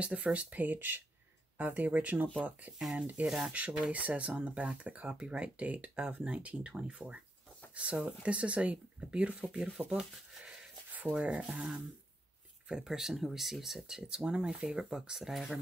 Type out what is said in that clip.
Here's the first page of the original book, and it actually says on the back the copyright date of 1924. So this is a beautiful, beautiful book for the person who receives it. It's one of my favorite books that I ever